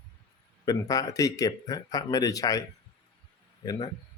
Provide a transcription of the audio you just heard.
เป็นพระที่เก็บนะพระไม่ได้ใช้ เห็นไหม